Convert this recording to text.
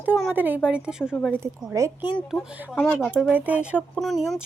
তো আমাদের এই বাড়িতে শ্বশুর বাড়িতে করে, কিন্তু আমার বাপের বাড়িতে এইসব কোনো নিয়ম।